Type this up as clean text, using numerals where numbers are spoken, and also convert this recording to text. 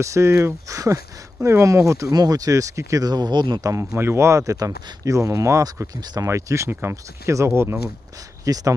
Тобто, вони вам можуть скільки завгодно там малювати, там, Ілону Маску, якимось там айтішникам, скільки завгодно, ну, якісь там.